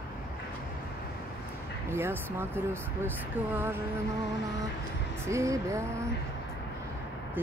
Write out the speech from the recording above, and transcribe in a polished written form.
Я смотрю сквозь скважину на тебя.